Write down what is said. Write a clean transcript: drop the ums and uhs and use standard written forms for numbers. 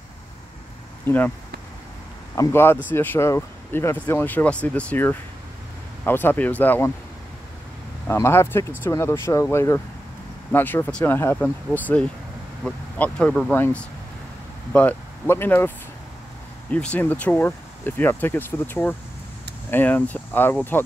You know, I'm glad to see a show, even if it's the only show I see this year. I was happy it was that one. I have tickets to another show later. Not sure if it's going to happen. We'll see what October brings. But let me know if you've seen the tour, if you have tickets for the tour, and I will talk